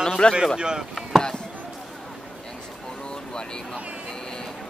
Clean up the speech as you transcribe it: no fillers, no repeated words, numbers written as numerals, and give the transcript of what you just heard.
16 berapa? 16. Yang 10 25 per.